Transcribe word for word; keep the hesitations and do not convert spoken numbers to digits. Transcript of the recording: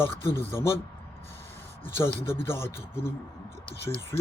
Yaktığınız zaman içerisinde bir de artık bunun şey suyu.